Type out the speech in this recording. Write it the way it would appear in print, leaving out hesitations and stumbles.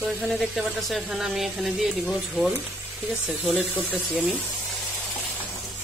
তো এখানে দেখতে পাচ্ছ, এখানে আমি এখানে দিয়ে দিব ঝোল, ঠিক আছে? ঝোল এড করতেছি আমি।